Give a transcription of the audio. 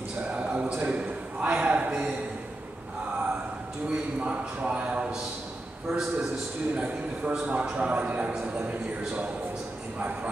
I will tell you, I have been doing mock trials. First as a student, I think the first mock trial I did, I was 11 years old in my